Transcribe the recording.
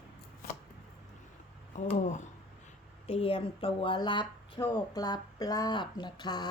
โอ้ เตรียมตัวรับโชครับลาภนะคะ